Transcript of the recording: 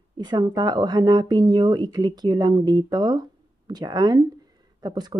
Isang tao, hanapin nyo, i-click nyo lang dito, diyan. Tapos kung